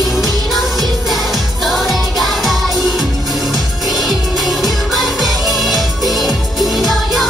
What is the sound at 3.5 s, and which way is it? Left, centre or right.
Music, centre.